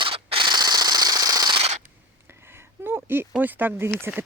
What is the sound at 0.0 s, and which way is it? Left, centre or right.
Rub, right.